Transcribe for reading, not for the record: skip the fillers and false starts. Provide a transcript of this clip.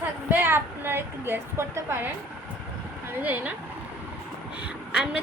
থাকবে আপনারা একটু গেস করতে পারেন, আমি জানি না। আমরা।